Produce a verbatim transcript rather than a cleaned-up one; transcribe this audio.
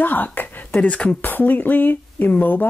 Duck that is completely immobile.